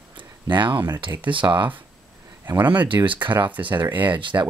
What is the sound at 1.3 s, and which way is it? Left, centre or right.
Speech, right.